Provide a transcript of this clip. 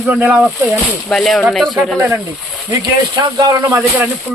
ఇదిగోండి, ఎలా వస్తాయి అన్ని. భలే ఉన్నాయి కట్టలు చీరలు. కట్టలేనండి. మీకు ఏ స్టాక్ కావాలన్నా మా దగ్గర అన్ని ఫుల్.